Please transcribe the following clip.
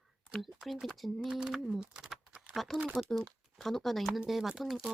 스프링피치님, 뭐 마토님 것도 간혹가다 있는데 마토님 거.